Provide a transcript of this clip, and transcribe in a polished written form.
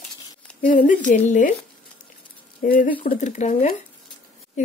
இது வந்து ஜெல்லு. இது எதுக்கு கொடுத்துருக்குறாங்க?